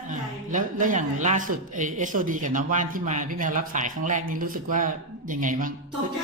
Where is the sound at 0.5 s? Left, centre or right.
Right.